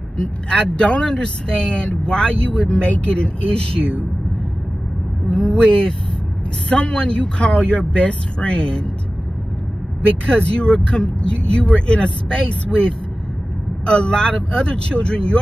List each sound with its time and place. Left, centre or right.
0.5 s speech: left
5.5 s speech: left
10.0 s speech: left
13.8 s speech: left